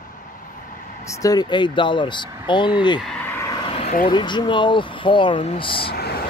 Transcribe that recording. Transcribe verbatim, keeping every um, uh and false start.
It's thirty-eight dollars only. Original horns.